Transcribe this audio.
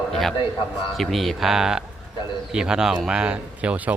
นี่ครับ คลิปนี้พา พี่พาน้องมาเที่ยวชม